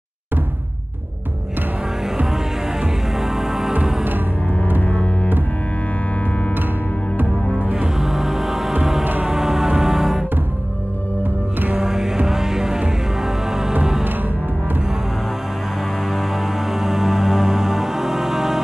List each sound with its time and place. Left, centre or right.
3.2 s music: centre
4.8 s music: left
7.2 s music: right
8.0 s music: centre
11.8 s music: centre
16.1 s music: centre